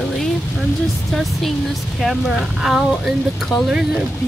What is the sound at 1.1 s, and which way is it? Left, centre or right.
Speech, centre.